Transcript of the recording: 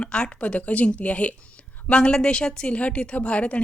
8 पदकं जिंकली आहे. बांगलादेशात सिलहट इथं भारत आणि.